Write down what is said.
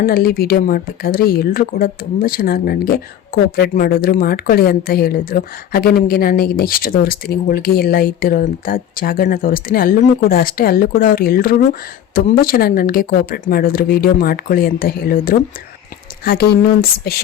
ನಾನಲ್ಲಿ ವಿಡಿಯೋ ಮಾಡಬೇಕಾದ್ರೆ ಎಲ್ಲರೂ ಕೂಡ ತುಂಬ ಚೆನ್ನಾಗಿ ನನಗೆ ಕೋಆಪ್ರೇಟ್ ಮಾಡಿದ್ರು, ಮಾಡ್ಕೊಳ್ಳಿ ಅಂತ ಹೇಳಿದ್ರು. ಹಾಗೆ ನಿಮಗೆ ನಾನು ಈಗ ನೆಕ್ಸ್ಟ್ ತೋರಿಸ್ತೀನಿ, ಹೋಳಿಗೆ ಎಲ್ಲ ಇಟ್ಟಿರೋಂಥ ಜಾಗನ ತೋರಿಸ್ತೀನಿ. ಅಲ್ಲೂ ಕೂಡ ಅಷ್ಟೇ, ಅಲ್ಲೂ ಕೂಡ ಅವ್ರು ಎಲ್ಲರೂ ತುಂಬ ಚೆನ್ನಾಗಿ ನನಗೆ ಕೋಆಪ್ರೇಟ್ ಮಾಡಿದ್ರು, ವಿಡಿಯೋ ಮಾಡ್ಕೊಳ್ಳಿ ಅಂತ ಹೇಳಿದ್ರು. ಹಾಗೆ ಇನ್ನೊಂದು ಸ್ಪೆಷಲ್.